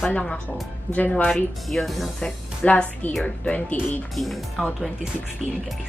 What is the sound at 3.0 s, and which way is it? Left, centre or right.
Speech, left.